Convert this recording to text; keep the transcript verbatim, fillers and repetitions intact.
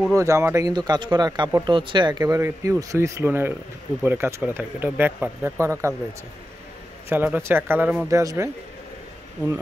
পুরো জামাটা কিন্তু কাজ করা, আর কাপড়টা হচ্ছে একেবারে পিওর সুইস লোনের উপরে কাজ করা থাকবে। এটা back part, back পার্টও কাজ রয়েছে। স্যালাড হচ্ছে এক কালারের মধ্যে আসবে।